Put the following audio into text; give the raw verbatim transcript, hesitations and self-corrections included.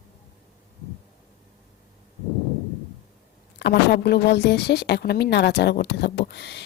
আমার সবগুলো বল দেওয়া শেষ, এখন আমি নাড়াচাড়া করতে থাকবো।